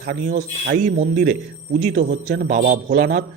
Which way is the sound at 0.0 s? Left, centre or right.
Right.